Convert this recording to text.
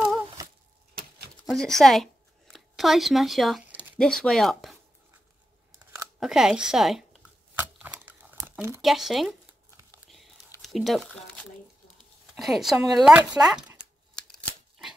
What does it say? Tie Smasher, this way up. Okay, so I'm guessing we don't. Okay, so I'm going to light flat.